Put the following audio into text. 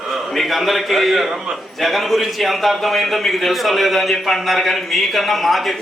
మీకు అందరికీ జగన్ గురించి ఎంత అర్థమైందో మీకు తెలుసా లేదా అని చెప్పి అంటున్నారు, కానీ మీకన్నా మాకు.